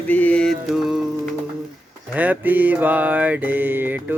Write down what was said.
Bidyut, happy birthday to.